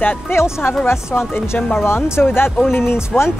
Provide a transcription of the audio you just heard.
That they also have a restaurant in Jimbaran, so that only means one